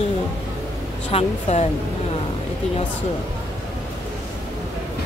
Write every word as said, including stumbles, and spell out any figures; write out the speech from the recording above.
肠粉啊，一定要吃。